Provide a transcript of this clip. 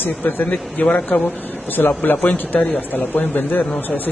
Se pretende llevar a cabo, pues la pueden quitar y hasta la pueden vender, ¿no? O sea,